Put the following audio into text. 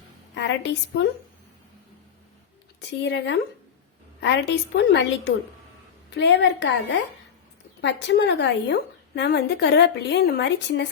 அரை டீஸ்பூன் சீரகம், அரை டீஸ்பூன் மல்லித்தூள். ஃப்ளேவருக்காக பச்சை மிளகாயும் நான் வந்து கருவேப்பிலையும் இந்த மாதிரி சின்ன.